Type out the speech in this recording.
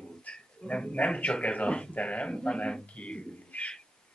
Nem csak ez a terem, hanem kívül is.